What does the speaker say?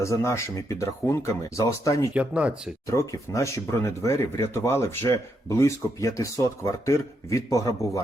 За нашими підрахунками, за останні 15 років наші бронедвері врятували вже близько 500 квартир від пограбувань.